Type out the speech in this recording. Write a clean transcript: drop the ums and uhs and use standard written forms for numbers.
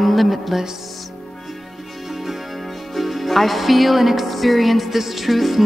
Limitless. I feel and experience this truth.